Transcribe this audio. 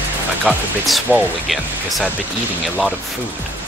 I got a bit swole again because I'd been eating a lot of food.